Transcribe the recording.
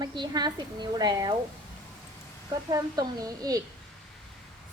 มื่อกี้ 50 นิ้วแล้ว ก็เพิ่มตรงนี้อีก